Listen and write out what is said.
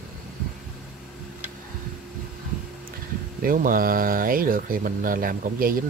Nếu mà ấy được thì mình làm cọng dây dính.